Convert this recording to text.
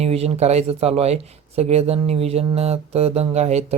नियोजन करायचं चालू आहे. सगळेजण नियोजनात दंग आहेत. तर.